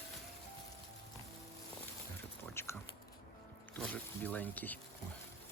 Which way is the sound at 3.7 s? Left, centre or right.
Centre.